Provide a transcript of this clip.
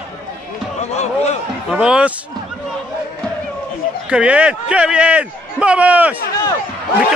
¡Vamos! ¡Qué bien! ¡Qué bien! ¡Vamos!